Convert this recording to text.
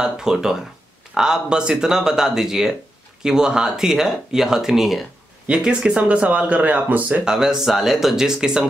Photo है। आप बस इतना बता दीजिए कि वो हाथी है या हथनी है। ये किस किस्म का सवाल कर रहे हैं आप मुझसे? अबे साले, तो जिस किस्म।